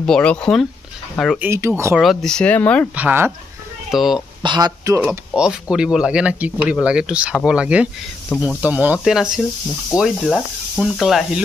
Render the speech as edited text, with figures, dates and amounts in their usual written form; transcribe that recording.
বৰষুণ আৰু এইটো ঘৰত দিছে আমাৰ ভাত। তো ভাতটো অলপ অফ কৰিব লাগে না কি কৰিব লাগে, এইটো চাব লাগে। তো মোৰ তো মনতে নাছিল, মোক কৈ দিলা, সোনকালে আহিলোঁ।